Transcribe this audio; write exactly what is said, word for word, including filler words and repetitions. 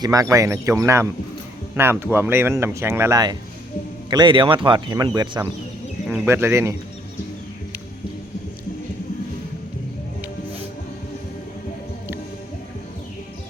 ที่มักไว้นะจมน้ำ น้ำท่วมเลยมันน้ำแข็งละลาย ก็เลยเดี๋ยวมาทอดให้มันเบิดซ้ำอืมเบิดเลยเด้นี่